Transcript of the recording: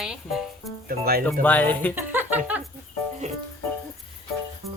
ต้มไว ต้มใบ